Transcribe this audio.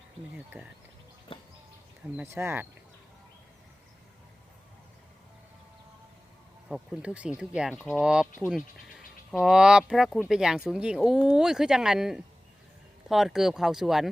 บรรยากาศ ธรรมชาติ ขอบคุณทุกสิ่งทุกอย่าง ขอบคุณ ขอบพระคุณเป็นอย่างสูงยิ่ง อุ้ย คือจั่งอัน ถอดเกิบเข้าสวน